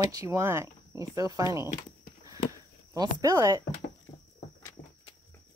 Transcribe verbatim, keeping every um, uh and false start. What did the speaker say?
What you want. You're so funny. Don't spill it.